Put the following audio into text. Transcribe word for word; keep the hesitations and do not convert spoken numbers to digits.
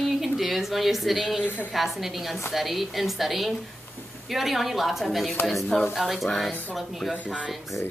You can do is when you're sitting and you're procrastinating on study and studying, you're already on your laptop anyways. Pull up L A Times, pull up New York Times.